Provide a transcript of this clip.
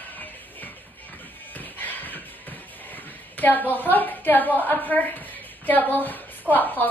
Double hook, double upper, double squat pulse.